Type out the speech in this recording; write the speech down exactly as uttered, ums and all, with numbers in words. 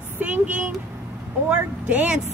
Singing or dancing.